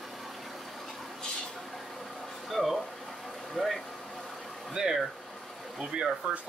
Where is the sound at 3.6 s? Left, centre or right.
Centre.